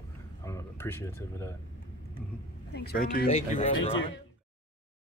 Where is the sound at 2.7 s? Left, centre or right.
Left.